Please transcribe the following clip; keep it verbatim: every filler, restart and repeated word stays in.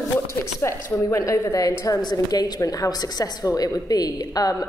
What to expect when we went over there in terms of engagement, how successful it would be. Um,